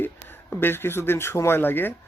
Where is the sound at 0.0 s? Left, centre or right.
Left.